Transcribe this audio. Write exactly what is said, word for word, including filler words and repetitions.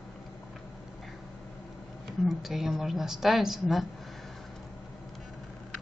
Вот ее можно оставить, она.